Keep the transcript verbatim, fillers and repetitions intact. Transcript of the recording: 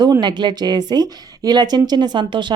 Neglect చేసి ఇలా చిన్న చిన్న సంతోషాలు.